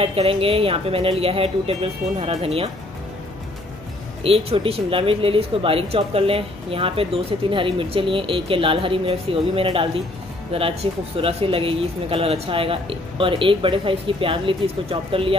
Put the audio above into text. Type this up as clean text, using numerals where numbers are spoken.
Add करेंगे। यहाँ पे मैंने लिया है 2 टेबलस्पून हरा धनिया, एक छोटी शिमला मिर्च ले ली, इसको बारीक चॉप कर लें। यहाँ पे 2 से 3 हरी मिर्चें लिए, एक के लाल हरी मिर्च थी वो भी मैंने डाल दी, ज़रा अच्छी खूबसूरत सी लगेगी, इसमें कलर अच्छा आएगा। और एक बड़े साइज़ की प्याज ली थी, इसको चॉप कर लिया।